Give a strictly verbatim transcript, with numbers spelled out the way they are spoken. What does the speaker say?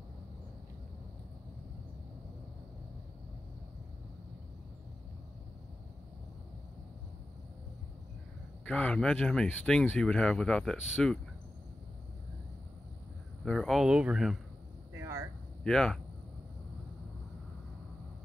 God, imagine how many stings he would have without that suit. They're all over him. They are? Yeah.